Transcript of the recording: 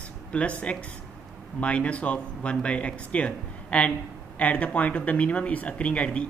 Plus x minus of 1 by x square, and at the point of the minimum is occurring at the